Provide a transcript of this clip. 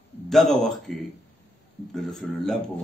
دغه وخت کې د رسول الله په.